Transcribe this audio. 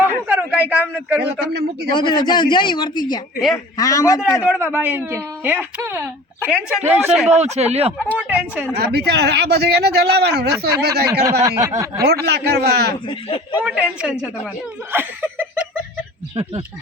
શું કરું? કઈ કામ નથી કરવું તો? તમને મૂકી જાવ. જઈ વર્તી ગયા. હે? ગોદડા તોડવા બાઈ એમ કે. હે, ટેન્શન બહુ છે. ટેન્શન બહુ છે, લ્યો. શું ટેન્શન છે? આ બિચારા આ બધું એને જ હલાવવાનું, રસોઈ બધા કરવાની, રોટલા કરવા. શું ટેન્શન છે તમારે?